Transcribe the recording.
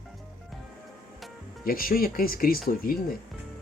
Якщо якесь крісло вільне,